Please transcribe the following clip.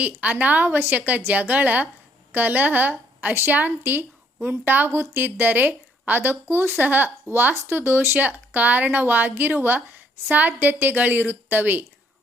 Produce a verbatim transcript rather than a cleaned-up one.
ಅನಾವಶ್ಯಕ ಜಗಳ, ಕಲಹ, ಅಶಾಂತಿ ಉಂಟಾಗುತ್ತಿದ್ದರೆ ಅದಕ್ಕೂ ಸಹ ವಾಸ್ತುದೋಷ ಕಾರಣವಾಗಿರುವ ಸಾಧ್ಯತೆಗಳಿರುತ್ತವೆ.